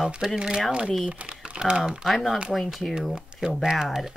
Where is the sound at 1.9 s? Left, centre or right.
Centre.